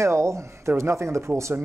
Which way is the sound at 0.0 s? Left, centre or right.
Right.